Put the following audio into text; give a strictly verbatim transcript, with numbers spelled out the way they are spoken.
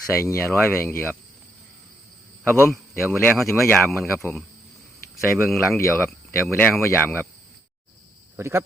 ใส่เหงียร้อยไปอย่างนี้ครับ ครับผมเดี๋ยวมือแรกเขาจะมายามมันครับผม ใส่เบิงหลังเดียวครับเดี๋ยวมือแรกเขามายามครับ สวัสดีครับ